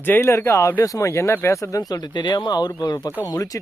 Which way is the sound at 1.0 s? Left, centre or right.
Left.